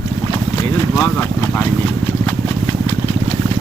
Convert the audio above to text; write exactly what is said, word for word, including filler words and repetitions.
এই যে ধোয়া যাচ্ছে না, পানি নেই।